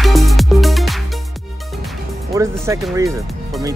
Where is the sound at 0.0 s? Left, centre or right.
Centre.